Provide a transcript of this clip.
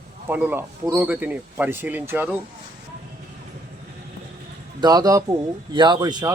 పనుల పురోగతిని పరిశీలించారు. దాదాపు 50%